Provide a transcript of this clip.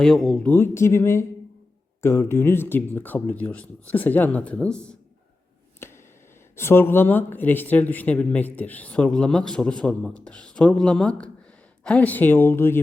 Olduğu gibi mi, gördüğünüz gibi mi kabul ediyorsunuz? Kısaca anlatınız. Sorgulamak eleştirel düşünebilmektir. Sorgulamak soru sormaktır. Sorgulamak her şeyi olduğu gibi.